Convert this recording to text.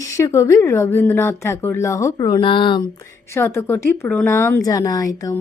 বিশ্বকবি রবীন্দ্রনাথ ঠাকুর লহ প্রণাম, শতকোটি প্রণাম জানাই।